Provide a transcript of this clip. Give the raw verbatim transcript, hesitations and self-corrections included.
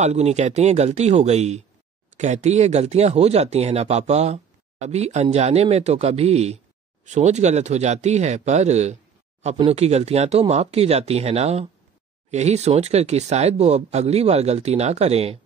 फाल्गुनी कहती है गलती हो गई। कहती है गलतियां हो जाती हैं ना पापा, कभी अनजाने में तो कभी सोच गलत हो जाती है, पर अपनों की गलतियां तो माफ की जाती हैं ना। यही सोचकर कि शायद वो अब अगली बार गलती ना करें।